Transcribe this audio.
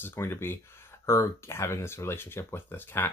Is going to be her having this relationship with this cat.